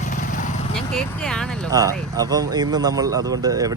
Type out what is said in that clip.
ഞാൻ കേൾക്കുകയാണല്ലോ. അപ്പം ഇന്ന് നമ്മൾ അതുകൊണ്ട് എവിടെ